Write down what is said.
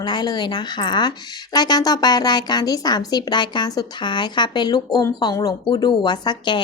ได้เลยนะคะ รายการต่อไปรายการที่ 30 รายการสุดท้ายค่ะ เป็นลูกอมของหลวงปู่ดู่วัดสะแก